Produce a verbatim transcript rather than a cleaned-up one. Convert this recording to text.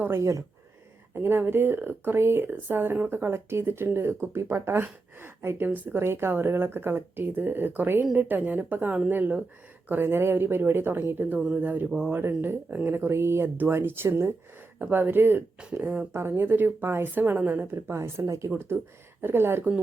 കുറയുമല്ലോ. അങ്ങനെ അവർ കുറേ സാധനങ്ങളൊക്കെ കളക്ട് ചെയ്തിട്ടുണ്ട്. കുപ്പിപ്പാട്ട ഐറ്റംസ്, കുറേ കവറുകളൊക്കെ കളക്ട് ചെയ്ത് കുറേ ഉണ്ട് കേട്ടോ. ഞാനിപ്പോൾ കാണുന്നേ ഉള്ളൂ. കുറേ നേരം അവർ ഈ പരിപാടി തുടങ്ങിയിട്ടും തോന്നുന്നു. ഇതാ ഒരുപാടുണ്ട്. അങ്ങനെ കുറേ അധ്വാനിച്ചെന്ന്. അപ്പോൾ അവർ പറഞ്ഞതൊരു പായസം വേണമെന്നാണ്. അപ്പോൾ ഒരു പായസം ഉണ്ടാക്കി കൊടുത്തു അവർക്ക് എല്ലാവർക്കും.